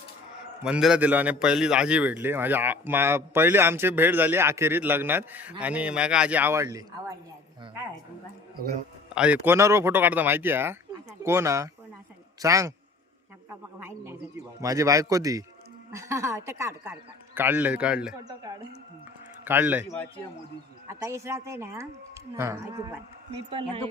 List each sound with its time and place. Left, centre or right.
0.6 s a man's voice: centre
9.1 s a man's voice: centre
13.7 s a man's voice: centre
18.3 s a man's voice: centre
19.9 s speech: centre
20.8 s a man's voice: centre
23.5 s a man's voice: right